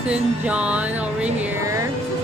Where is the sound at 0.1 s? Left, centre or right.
Centre.